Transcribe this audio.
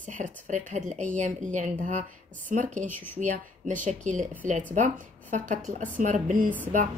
سحر التفريق هاد الأيام اللي عندها السمر كاين شي شوية مشاكل في العتبة، فقط الأسمر بالنسبة.